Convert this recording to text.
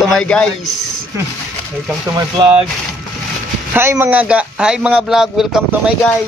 To my guys. Welcome to my vlog. Hi mga vlog, welcome to my guys.